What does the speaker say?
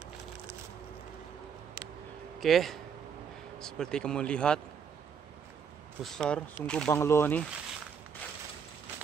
Okey, seperti kamu lihat, besar sungguh banglo ni.